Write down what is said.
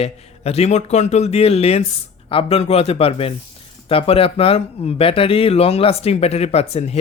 Remote control দিয়ে lens up down করাতে পারবেন। তারপরে আপনার battery, long lasting battery পাচ্ছেন।